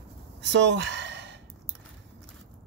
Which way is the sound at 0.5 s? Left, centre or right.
Right.